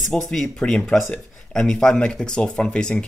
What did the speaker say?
It's supposed to be pretty impressive, and the 5 megapixel front-facing